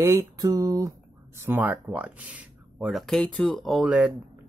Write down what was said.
K2 smartwatch or the K2 OLED.